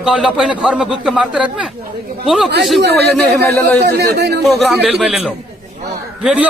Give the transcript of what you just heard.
कहल पहिने घर में घुस के मारते रात में कोनो किसिम के वही नहीं मानि लेलो जे प्रोग्राम भेल मानि लेलो। वीडियो।